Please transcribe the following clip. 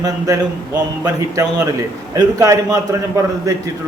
എന്തായാലും വമ്പൻ ഹിറ്റാവെന്ന് പറയില്ലേ, അതിലൊരു കാര്യം മാത്രം ഞാൻ പറഞ്ഞത് തെറ്റിയിട്ടുള്ളൂ.